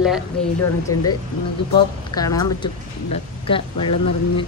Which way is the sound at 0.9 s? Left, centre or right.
Left.